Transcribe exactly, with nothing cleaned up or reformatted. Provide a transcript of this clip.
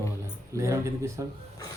లేనాక ఎందుకు ఇస్తాడు?